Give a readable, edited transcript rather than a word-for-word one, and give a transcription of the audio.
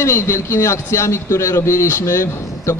Wielkimi akcjami, które robiliśmy, to